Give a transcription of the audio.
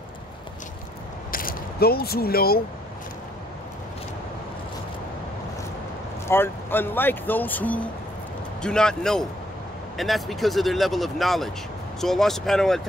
Those who know are unlike those who do not know. And that's because of their level of knowledge. So Allah subhanahu wa